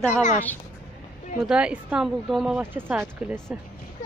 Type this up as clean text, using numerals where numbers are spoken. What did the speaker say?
Daha var. Bu da İstanbul Dolmabahçe Saat Kulesi.